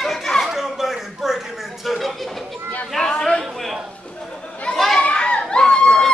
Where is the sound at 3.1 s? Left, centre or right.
Centre.